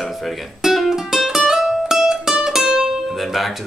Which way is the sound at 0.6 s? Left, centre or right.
Centre.